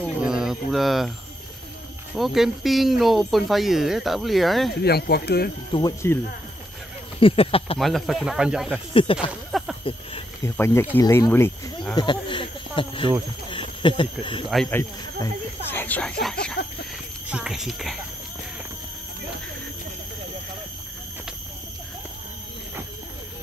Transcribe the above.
Itulah. Oh, camping no open fire eh, tak boleh lah eh. Jadi yang puaka itu work hill. Malas aku nak panjat atas. Ya, panjat hill lain boleh. Tu secret tu, aib aib. Secret, secret.